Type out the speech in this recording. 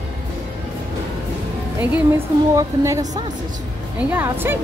And get me some more Conecuh sausage. And y'all check.